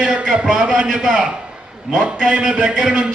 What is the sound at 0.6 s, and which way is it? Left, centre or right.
A man's voice, right.